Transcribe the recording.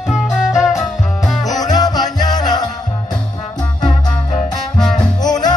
Una mañana, una.